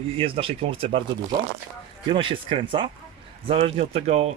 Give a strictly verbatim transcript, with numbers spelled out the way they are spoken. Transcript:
Jest w naszej komórce bardzo dużo i ono się skręca, zależnie od tego,